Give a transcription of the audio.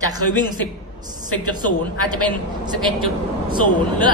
จากเคยวิ่ง 10 10.0 อาจจะเป็น 11.0 หรือ